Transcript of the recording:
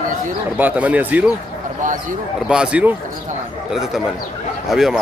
480 40 40 38. حبيبي.